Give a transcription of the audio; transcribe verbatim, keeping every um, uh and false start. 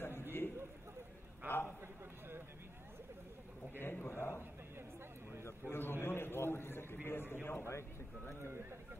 Saint-Didier à Compiègne, voilà. Et aujourd'hui, on retrouve les A Q P S gagnants.